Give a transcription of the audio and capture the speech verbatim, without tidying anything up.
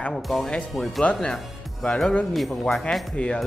Một con S mười Plus nè và rất rất nhiều phần quà khác. Thì.